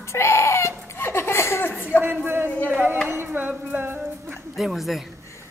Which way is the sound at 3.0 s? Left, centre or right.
Right.